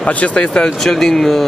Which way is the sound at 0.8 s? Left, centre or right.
Centre.